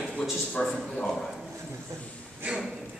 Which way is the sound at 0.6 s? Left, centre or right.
Centre.